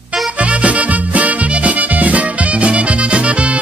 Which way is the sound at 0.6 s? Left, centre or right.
Right.